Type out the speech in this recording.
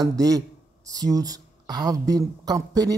And the youths have been campaigning.